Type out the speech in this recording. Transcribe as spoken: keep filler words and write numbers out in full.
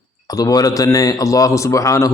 അതുപോലെ തന്നെ അള്ളാഹു സുബ്ഹാനഹു.